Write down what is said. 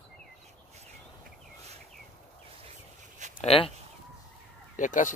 Ya casi.